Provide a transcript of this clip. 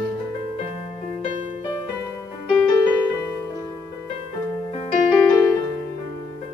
(no speech)